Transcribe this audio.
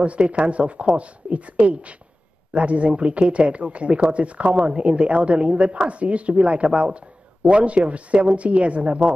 Prostate cancer, of course, it's age that is implicated because it's common in the elderly. In the past, it used to be like about once you're 70 years and above.